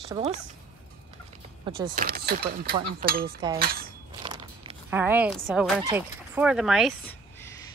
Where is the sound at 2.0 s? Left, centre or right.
Right.